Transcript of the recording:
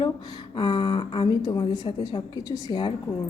আমি তোমাদের সাথে সব কিছু শেয়ার করব।